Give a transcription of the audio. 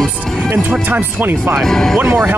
And times 25. One more.